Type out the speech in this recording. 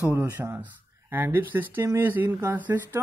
Solutions. And if system is inconsistent.